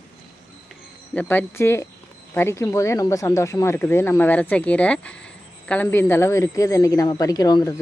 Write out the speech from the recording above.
இதை பறிக்கும் போதே ரொம்ப சந்தோஷமாக இருக்குது. நம்ம விதைச்ச கீரை கிளம்பி இந்த அளவு இருக்குது. இது இன்றைக்கி நம்ம பறிக்கிறோங்கிறது.